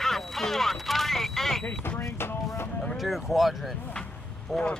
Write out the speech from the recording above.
That's cool. 4, 3, 8. Cave Springs and all around that area. Number 2, quadrant. 4.